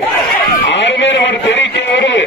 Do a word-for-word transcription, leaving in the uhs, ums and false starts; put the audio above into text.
ஆறு பேர் மாடு தெரிவிக்க வருது.